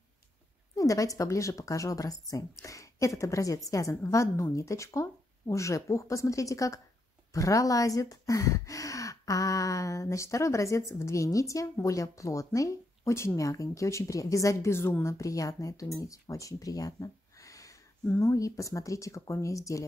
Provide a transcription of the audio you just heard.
Ну и давайте поближе покажу образцы. Этот образец связан в одну ниточку. Уже пух, посмотрите, как пролазит. А, значит, второй образец в две нити, более плотный, очень мягонький, очень приятный. Вязать безумно приятно эту нить, очень приятно. Ну и посмотрите, какое у меня изделие.